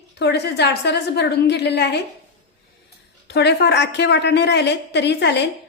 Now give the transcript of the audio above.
थोडेसे जाडसरच भरडून घेतलेले आहे. थोडेफार अख्खे वाटाणे राहिले तरी चालेल.